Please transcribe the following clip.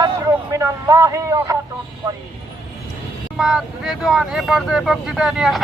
নাসরুম মিনাল্লাহি ওয়া ফাতহুন করিব। মোহাম্মদ রেদওয়ান এ পর্যায়ে বক্তৃতা নিয়ে আসছে।